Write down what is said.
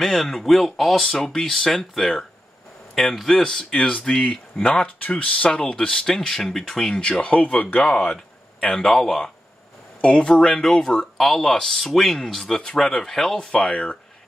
Men will also be sent there. And this is the not too subtle distinction between Jehovah God and Allah. Over and over, Allah swings the threat of hellfire.